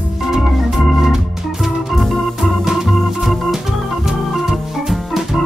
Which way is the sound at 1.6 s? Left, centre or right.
Centre.